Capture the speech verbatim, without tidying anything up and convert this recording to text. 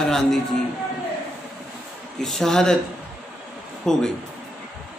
गांधी जी की शहादत हो गई।